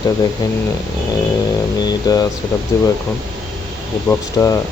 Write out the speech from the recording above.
এটা দেখেন, আমি এটা সেট আপ দেবো এখন। যে বক্সটা।